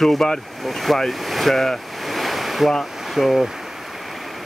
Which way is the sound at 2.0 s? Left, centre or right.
Centre.